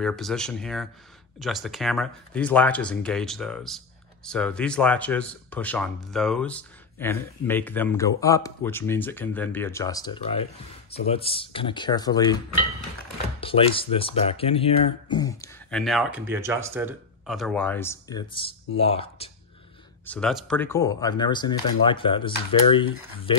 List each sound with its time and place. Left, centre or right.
0.0 s speech: centre
13.4 s speech: centre
20.1 s speech: centre